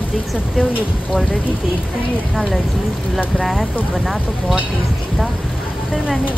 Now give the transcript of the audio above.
देख सकते हो ये ऑलरेडी देखते ही इतना लजीज लग रहा है, तो बना तो बहुत टेस्टी था। फिर मैंने